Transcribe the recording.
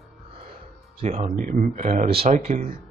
They are recycled.